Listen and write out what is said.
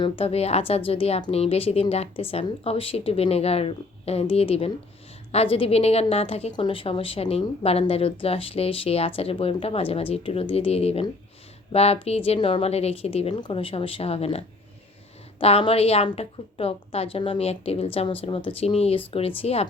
তবে আচার যদি আপনি বেশি দিন রাখতে চান অবশ্যই একটু ভিনেগার দিয়ে দিবেন। আর যদি ভিনেগার না থাকে কোনো সমস্যা নেই, বারান্দায় রোদ্র আসলে সেই আচারের বয়মটা মাঝে মাঝে একটু রোদ্রে দিয়ে দিবেন বা ফ্রিজের নর্মালে রেখে দিবেন, কোনো সমস্যা হবে না। তা আমার এই আমটা খুব টক, তার জন্য আমি 1 টেবিল চামচের মতো চিনি ইউজ করেছি।